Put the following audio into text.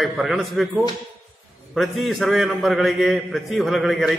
ಪರಿಗಣಿಸಬೇಕು. ಪ್ರತಿ ಸರ್ವೆ ನಂಬರ್ಗಳಿಗೆ, ಪ್ರತಿ ಹೊಲಗಳಿಗೆ.